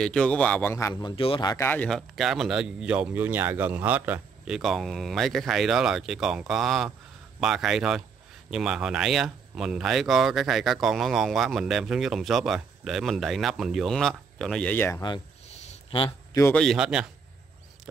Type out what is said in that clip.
Chưa có vào vận hành, mình chưa có thả cá gì hết. Cá mình đã dồn vô nhà gần hết rồi, chỉ còn mấy cái khay đó là chỉ còn có 3 khay thôi. Nhưng mà hồi nãy á, mình thấy có cái khay cá con nó ngon quá, mình đem xuống dưới thùng xốp rồi để mình đậy nắp mình dưỡng nó cho nó dễ dàng hơn ha. Chưa có gì hết nha.